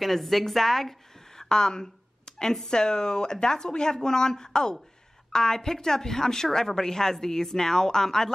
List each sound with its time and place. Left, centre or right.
0.0 s a woman's voice: centre